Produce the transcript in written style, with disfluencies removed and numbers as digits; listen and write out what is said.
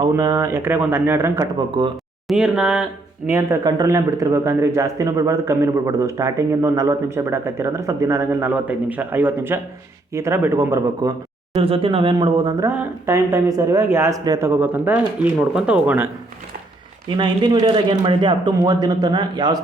ಅವನ್ನ ಎಕರೆಗೆ ಒಂದು 12ರಂಗೆ ಕಟ್ಬೇಕು. ನೀರನ್ನ ನಿಯಂತ್ರಣ ಕಂಟ್ರೋಲ್ನಾಗ ಬಿಡ್ತಿರ್ಬೇಕು. ಅಂದ್ರೆ ಈಗ ಜಾಸ್ತಿನೂ ಬಿಡಬಾರ್ದು, ಕಮ್ಮಿನೂ ಬಿಡಬಾರ್ದು. ಸ್ಟಾರ್ಟಿಂಗಿಂದ ಒಂದು 40 ನಿಮಿಷ ಬಿಡಕತ್ತೀರಂದ್ರೆ ಸ್ವಲ್ಪ ದಿನ ಆದಂಗೆ 45 ನಿಮಿಷ, 50 ನಿಮಿಷ ಈ ಥರ ಬಿಟ್ಕೊಂಬರ್ಬೇಕು. ಇದ್ರ ಜೊತೆ ನಾವೇನು ಮಾಡ್ಬೋದು ಅಂದ್ರೆ ಟೈಮಿಗೆ ಸರಿಯಾಗಿ ಯಾವ ಸ್ಪ್ರೇ ತೊಗೋಬೇಕಂತ ಈಗ ನೋಡ್ಕೊತ ಹೋಗೋಣ. ಈಗ ನಾ ಹಿಂದಿನ ವೀಡಿಯೋದಾಗ ಏನು ಮಾಡಿದ್ದೆ, ಅಪ್ ಟು 30 ದಿನದ ತನಕ ಯಾವ.